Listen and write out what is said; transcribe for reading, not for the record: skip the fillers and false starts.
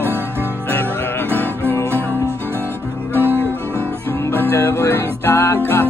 Sâmbătă voi sta.